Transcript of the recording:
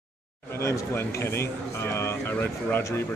My name's Glenn Kenny. I write for RogerEbert.